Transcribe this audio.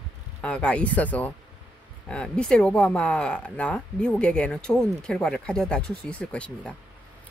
있어서 미셀 오바마나 미국에게는 좋은 결과를 가져다 줄 수 있을 것입니다.